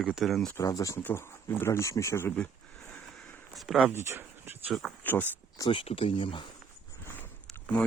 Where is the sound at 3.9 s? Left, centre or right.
Right.